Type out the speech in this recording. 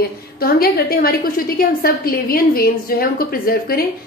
है। तो हम क्या करते हैं, हमारी कोशिश होती है कि हम सब क्लेवियन वेन्स जो है उनको प्रिजर्व करें।